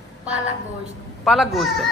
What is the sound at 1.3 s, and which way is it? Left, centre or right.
Speech, centre.